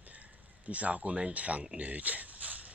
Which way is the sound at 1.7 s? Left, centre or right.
Right.